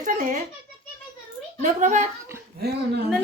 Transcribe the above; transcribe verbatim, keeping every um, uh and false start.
Ne. Ne.